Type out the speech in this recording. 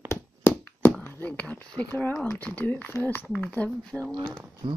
I think I'd figure out how to do it first and then film it.